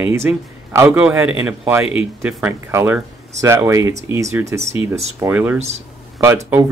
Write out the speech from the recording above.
Amazing. I'll go ahead and apply a different color so that way it's easier to see the spoilers. But over